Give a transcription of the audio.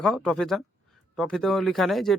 ট্রফিতেও লেখা নেই যে।